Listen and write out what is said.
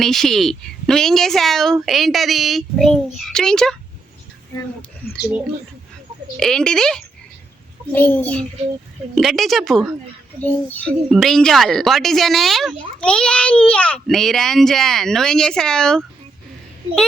నిషి, నువ్వేం చేసావు? ఏంటది? చూపించు. ఏంటిది? గట్టి చెప్పు. Brinjal. What is your name? Niranjan. నువ్వేం చేసావు?